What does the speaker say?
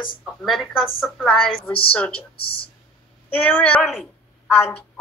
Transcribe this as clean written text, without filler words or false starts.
Of medical supplies resurgence. Area early and.